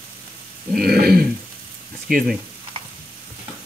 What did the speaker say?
Excuse me.